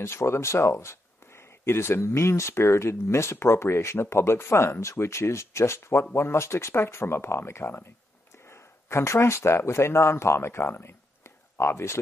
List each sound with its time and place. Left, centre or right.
0.0 s speech: left